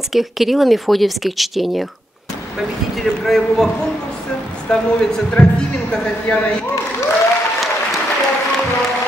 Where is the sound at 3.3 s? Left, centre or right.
Centre.